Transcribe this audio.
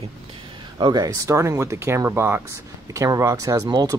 Okay, starting with the camera box. The camera box has multiple